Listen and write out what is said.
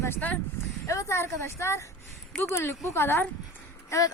Arkadaşlar. Evet arkadaşlar. Bugünlük bu kadar. Evet.